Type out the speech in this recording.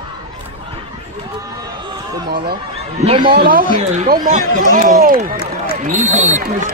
Go Marlo. Go Marlo. Go Marlo. And he's on the first.